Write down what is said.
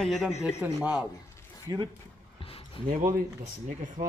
Jedan detalj mali. Filip ne voli da se njega hvali.